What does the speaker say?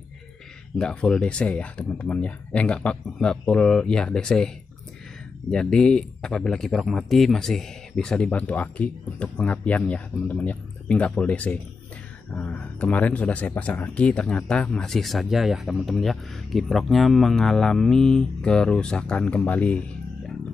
Nggak full DC ya teman-teman ya. Nggak full ya DC. Jadi apabila kiprok mati masih bisa dibantu aki untuk pengapian ya teman-teman ya, tapi nggak full DC. Nah, kemarin sudah saya pasang aki, ternyata masih saja ya teman-teman ya, kiproknya mengalami kerusakan kembali ya.